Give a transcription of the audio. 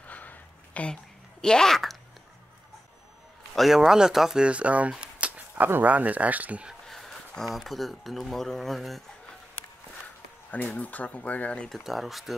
And yeah. Oh yeah, where I left off is, I've been riding this actually. Put the new motor on it. I need a new torque converter. I need the throttle still.